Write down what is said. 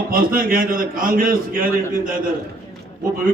Personal guarantee ಅಲ್ಲ, Congress guarantee ಅಂತ ಇದ್ದಾರೆ. ಒಬ್ಬ.